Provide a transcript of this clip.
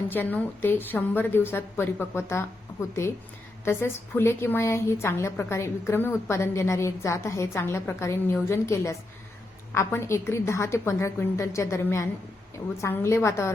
95 ते 100 दिवसात परिपक्वता होते. तसेच फुले किमाया ही चांगल्या प्रकारे विक्रमी उत्पादन देणारी एक जात आहे. चांगल्या प्रकारे नियोजन केल्यास आपण एकरी 10 ते 15 क्विंटलच्या दरम्यान चांगले वातावरण.